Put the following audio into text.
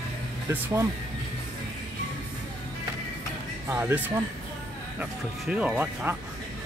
This one. This one. That's pretty cool, I like that.